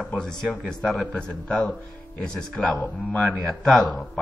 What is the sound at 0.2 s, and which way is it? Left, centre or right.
Speech, centre.